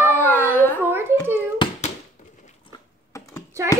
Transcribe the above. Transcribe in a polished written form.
42. Try.